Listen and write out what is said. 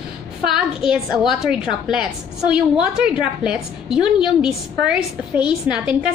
Fog is a water droplets. So, yung water droplets, yun yung dispersed phase natin.